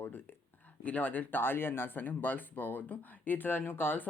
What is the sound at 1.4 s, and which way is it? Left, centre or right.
Speech, left.